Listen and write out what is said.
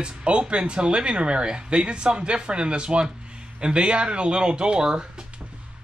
It's open to the living room area. They did something different in this one, and they added a little door.